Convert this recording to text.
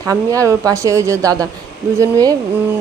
ঠাম্মি আর ওর পাশে ওই যে দাদা, দুজন মেয়ে।